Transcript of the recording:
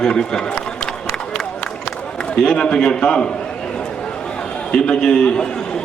இருக்கிறது. ஏன் என்று கேட்டால், இன்றைக்கு